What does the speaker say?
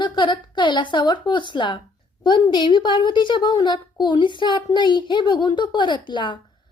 करत कैलासावर पोहोचला. पण देवी पार्वतीच्या भवनात कोणीच राहत नाही हे बघून तो परतला.